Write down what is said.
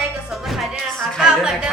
กด subscribe ด้วยนะคะ ก็เหมือนเดิม